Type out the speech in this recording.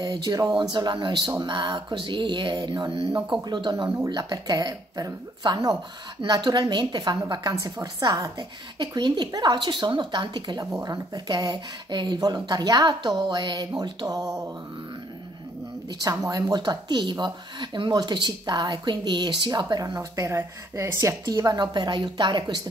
Gironzolano, insomma, così, e non concludono nulla perché naturalmente fanno vacanze forzate e quindi però ci sono tanti che lavorano perché il volontariato è molto, diciamo, è molto attivo in molte città e quindi si attivano per aiutare queste.